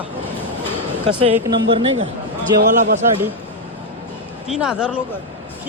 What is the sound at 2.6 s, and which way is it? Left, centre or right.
Speech, right.